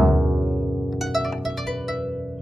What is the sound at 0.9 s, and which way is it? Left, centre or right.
Harp, centre.